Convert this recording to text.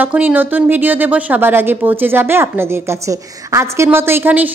যখনই নতুন ভিডিও দেব সবার আগে পৌঁছে যাবে আপনাদের কাছে। আজকের মতো এখানেই।